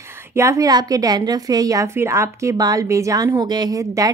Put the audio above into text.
या फिर आपके डैंड्रफ है, या फिर आपके बाल बेजान हो गए हैं, दैट।